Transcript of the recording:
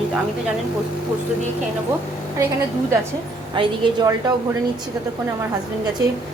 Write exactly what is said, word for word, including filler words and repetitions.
আমি তো জানেন পোস্ত দিয়ে খেয়ে নেবো। আর এখানে দুধ আছে, আর এদিকে জলটাও ভরে নিচ্ছি। ততক্ষণে আমার হাজব্যান্ড গেছে।